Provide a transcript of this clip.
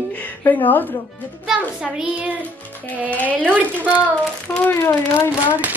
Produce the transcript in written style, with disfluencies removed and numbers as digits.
Venga, otro. Vamos a abrir el último. Ay, ay, ay, Marco.